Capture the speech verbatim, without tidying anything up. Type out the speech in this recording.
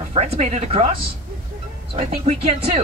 Our friends made it across, so I think we can too.